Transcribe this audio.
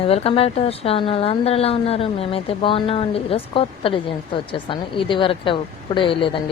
Welcome back to our channel. అందరూ ఎలా ఉన్నారు? మేమైతే బాగున్నామండి. ఈరోజు కొత్త డిజైన్స్తో వచ్చేసాను. ఇది వరకు ఎప్పుడు వేయలేదండి.